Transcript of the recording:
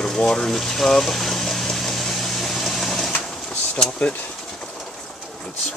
Bit of water in the tub to stop it. It's